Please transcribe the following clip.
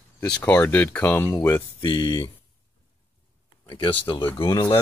This car did come with the, I guess, the Laguna leather.